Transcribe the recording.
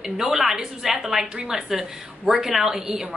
No lie, this was after like 3 months of working out and eating right.